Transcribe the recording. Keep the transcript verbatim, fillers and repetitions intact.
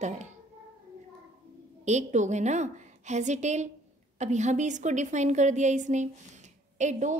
है, एक डॉग है ना, has a tell. अब यहाँ भी इसको डिफाइन कर दिया इसने। A dog.